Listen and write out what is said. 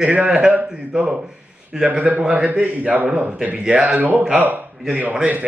Era antes y todo. Y ya empecé a empujar gente y ya, bueno, te pillé luego, claro. Y yo digo, bueno, este.